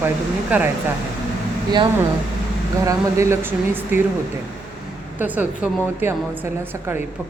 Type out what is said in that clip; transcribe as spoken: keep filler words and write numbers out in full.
उपाय तुम्ही करायचा आहे. यामुळं घरामध्ये लक्ष्मी स्थिर होते. तसंच सोमवती अमावस्येला सकाळी फक्त.